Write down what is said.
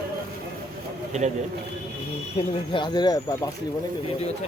ফেলে দে। ফেলে দে, আজ রে বাস লিব নাকি?